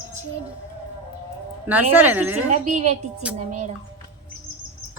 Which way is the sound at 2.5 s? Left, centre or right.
Right.